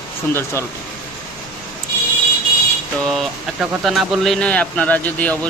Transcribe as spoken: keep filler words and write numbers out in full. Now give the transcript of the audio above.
সুন্দর চলবে। তো একটা কথা না বললেই নয়, আপনারা যদি অবশ্যই।